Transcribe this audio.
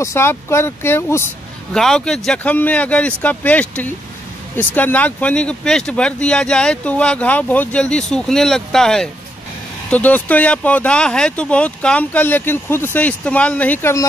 साफ करके उस घाव के जख्म में अगर इसका पेस्ट, इसका नागफनी का पेस्ट भर दिया जाए तो वह घाव बहुत जल्दी सूखने लगता है। तो दोस्तों, यह पौधा है तो बहुत काम का, लेकिन खुद से इस्तेमाल नहीं करना।